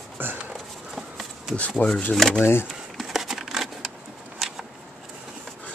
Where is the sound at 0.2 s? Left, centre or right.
Right.